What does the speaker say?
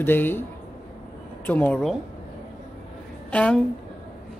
Today, tomorrow, and